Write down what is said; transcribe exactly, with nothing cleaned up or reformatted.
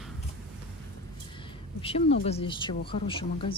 Вообще много здесь чего. Хороший магазин.